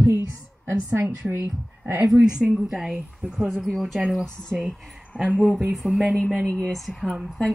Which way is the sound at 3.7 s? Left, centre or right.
Centre.